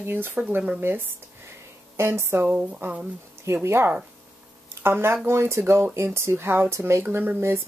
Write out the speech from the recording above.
Use for Glimmermist. And so here we are. I'm not going to go into how to make Glimmermist.